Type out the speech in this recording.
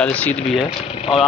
शीत भी है। और।